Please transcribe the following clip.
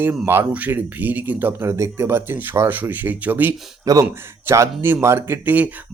মানুষের ভিড় কিন্তু আপনারা দেখতে পাচ্ছেন সরাসরি সেই ছবি। এবং চাঁদনি মার্কেটে।